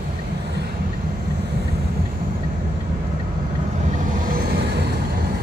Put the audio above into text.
(no speech)